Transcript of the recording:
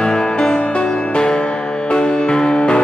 (no speech)